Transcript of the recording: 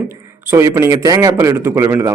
So இப்போ நீங்கள் தேங்காய் பால் எடுத்துக்கொள்ள வேண்டியது.